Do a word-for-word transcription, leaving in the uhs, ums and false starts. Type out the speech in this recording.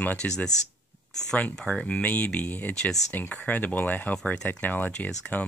Much as this front part may be, it's just incredible at how far technology has come.